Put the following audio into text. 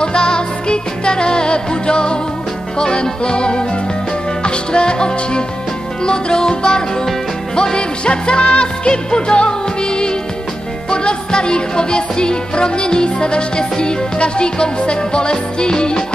Otázky, které budou kolem plout, až tvé oči modrou barvu vody v řece lásky budou mít. Podle starých pověstí promění se ve štěstí každý kousek bolestí.